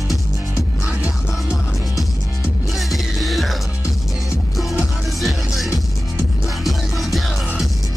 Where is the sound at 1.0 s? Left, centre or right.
Left.